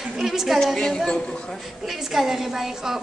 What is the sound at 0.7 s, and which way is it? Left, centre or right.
Speech, centre.